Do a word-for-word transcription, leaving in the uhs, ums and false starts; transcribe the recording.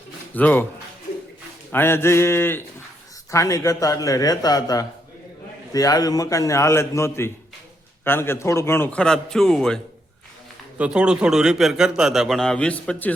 જો અહીંયા જે સ્થાનિક હતા એટલે રહેતા હતા તે આવી મકાનની હાલત નહોતી, કારણ કે થોડું ઘણું ખરાબ થયું હોય તો થોડું થોડું રિપેર કરતા હતા, પણ આ વીસ પચીસ.